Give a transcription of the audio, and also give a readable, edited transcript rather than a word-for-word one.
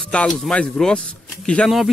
Talos mais grossos que já não